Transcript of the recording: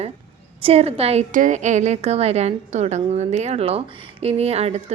ചെറുതായിട്ട് ഇലയൊക്കെ വരാൻ തുടങ്ങുന്നതേ ഉള്ളൂ. ഇനി അടുത്ത.